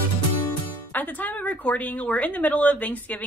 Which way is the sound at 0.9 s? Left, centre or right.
Left.